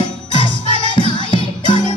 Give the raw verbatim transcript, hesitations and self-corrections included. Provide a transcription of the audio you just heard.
കശ്മലനായിട്ടൊരു.